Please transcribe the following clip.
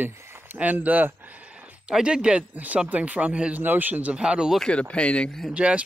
And I did get something from his notions of how to look at a painting. And Jasper.